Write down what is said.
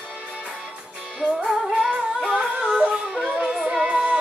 Oh,